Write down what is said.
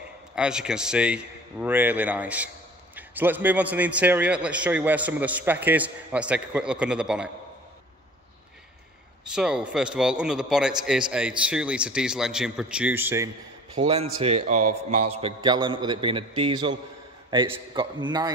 As you can see, really nice. So let's move on to the interior. Let's show you where some of the spec is. Let's take a quick look under the bonnet. So first of all, under the bonnet is a 2-litre diesel engine producing plenty of miles per gallon, with it being a diesel. It's got 9